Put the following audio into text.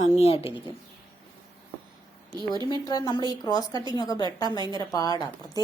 ഭംഗിയായിട്ടിരിക്കും. ഈ 1 മീറ്റർ നമ്മൾ ഈ ക്രോസ് കട്ടിങ്ങൊക്കെ വെട്ടാൻ ഭയങ്കര പാടാണ്. പ്രത്യേകിച്ച്.